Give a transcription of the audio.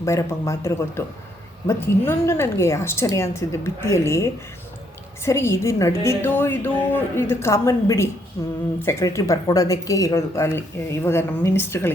ಭೈರಪ್ಪಂಗೆ ಮಾತ್ರ ಗೊತ್ತು. ಮತ್ತು ಇನ್ನೊಂದು ನನಗೆ ಆಶ್ಚರ್ಯ ಅನಿಸಿದ್ದು, ಭಿತ್ತಿಯಲ್ಲಿ ಸರಿ ಇದು ನಡೆದಿದ್ದು ಇದು ಇದು ಕಾಮನ್ ಬಿಡಿ, ಸೆಕ್ರೆಟ್ರಿ ಬರ್ಕೊಡೋದಕ್ಕೆ ಇರೋದು ಅಲ್ಲಿ ಇವಾಗ ನಮ್ಮ ಮಿನಿಸ್ಟ್ರುಗಳಿಗೆ.